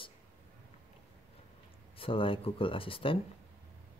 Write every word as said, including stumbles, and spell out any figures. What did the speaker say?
Select Google Assistant.